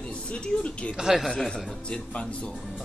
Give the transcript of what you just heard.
すり寄る傾向が強いですよ、全般にそう。